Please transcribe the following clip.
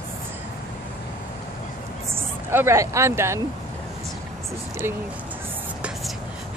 All right, I'm done. This is getting disgusting.